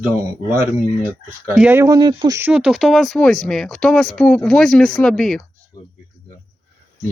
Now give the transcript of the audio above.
В армію не відпускають. Я його не відпущу, то хто вас возьме? Хто вас возьме слабих? Слабих, да.